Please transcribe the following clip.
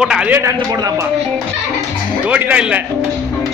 போட்ட அதே டான்ஸ் போடுதாப்பா. ஜோடி தான் இல்ல.